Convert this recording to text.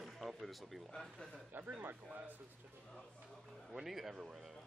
Hopefully this will be long. Did I bring my glasses today? When do you ever wear those?